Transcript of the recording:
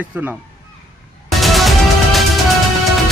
ఇస్తున్నాం.